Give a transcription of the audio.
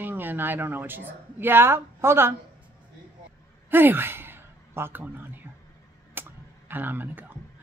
And I don't know what she's... Yeah, hold on. Anyway, a lot going on here. And I'm going to go.